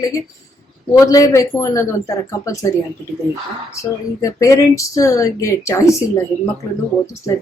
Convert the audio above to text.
ಓದಲೇಬೇಕು ಅನ್ನೋದು ಒಂಥರ ಕಂಪಲ್ಸರಿ ಆಗ್ಬಿಟ್ಟಿದೆ ಈಗ. ಸೊ ಈಗ ಪೇರೆಂಟ್ಸ್ಗೆ ಚಾಯ್ಸ್ ಇಲ್ಲ, ಹೆಣ್ಮಕ್ಳನ್ನು ಓದಿಸ್ಲೇಬೇಕು.